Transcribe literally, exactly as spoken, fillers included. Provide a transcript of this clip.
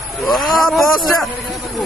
Post.